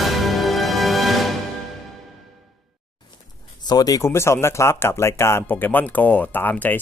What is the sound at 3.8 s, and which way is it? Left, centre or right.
Speech, left.